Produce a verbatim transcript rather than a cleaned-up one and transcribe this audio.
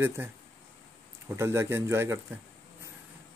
लेते हैं, होटल जाके एंजॉय करते हैं।